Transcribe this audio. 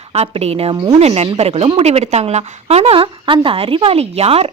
அப்படின்னு 3 நண்பர்களும் முடிவெடுத்தாங்களாம். ஆனா அந்த அறிவாளி யார்?